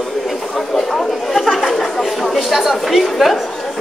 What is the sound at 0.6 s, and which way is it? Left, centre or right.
Chatter, centre.